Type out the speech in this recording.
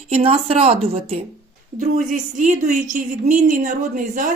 І нас радувати. Друзі, слідуючий відмінний народний засіб.